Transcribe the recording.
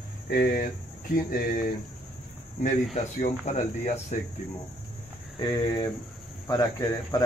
Meditación para el día séptimo. Para